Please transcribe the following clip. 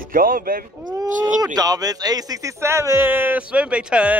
Go, baby. Ooh, Dobyns 867, swim bait time.